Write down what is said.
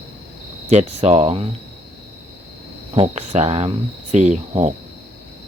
72 63 46